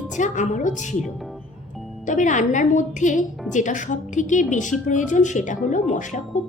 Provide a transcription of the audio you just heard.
ইচ্ছা আমারও ছিল। তবে রান্নার মধ্যে যেটা সবথেকে বেশি প্রয়োজন সেটা হলো মশলা খুব।